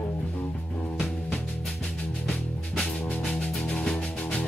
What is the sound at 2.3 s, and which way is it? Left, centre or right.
Music, centre.